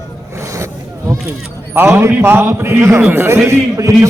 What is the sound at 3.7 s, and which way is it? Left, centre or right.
Speech, right.